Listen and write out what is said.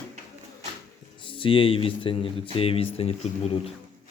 З цієї відстані до цієї відстані тут будуть.